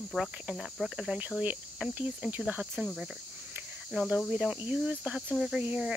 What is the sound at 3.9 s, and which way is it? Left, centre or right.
Cricket, centre.